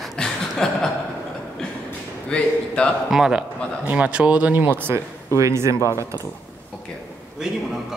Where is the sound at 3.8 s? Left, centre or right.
Centre.